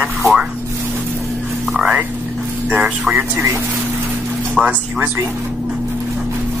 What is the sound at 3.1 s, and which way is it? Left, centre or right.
Speech, right.